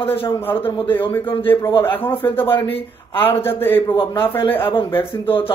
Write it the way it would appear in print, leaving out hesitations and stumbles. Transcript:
বাংলাদেশ এবং ভারতের মধ্যে ওমিক্রন যে প্রভাব এখনো ফেলতে পারেনি, আর যাতে এই প্রভাব না ফেলে এবং ভ্যাকসিন তো।